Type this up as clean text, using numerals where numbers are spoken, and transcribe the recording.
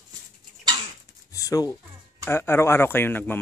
So, araw-araw kayong nagmama.